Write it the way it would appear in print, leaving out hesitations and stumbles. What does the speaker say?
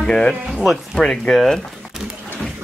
Good. Looks pretty good.